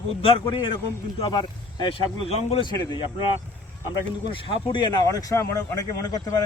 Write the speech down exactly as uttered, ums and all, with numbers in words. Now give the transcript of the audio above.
উদ্ধার করি এরকম কিন্তু আবার সাপগুলো জঙ্গলে ছেড়ে দিই। আপনারা আমরা কিন্তু কোনো সাপ উড়িয়ে না, অনেক সময় মনে অনেকে মনে করতে পারে।